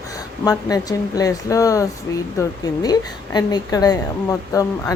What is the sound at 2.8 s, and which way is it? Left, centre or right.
Speech, centre.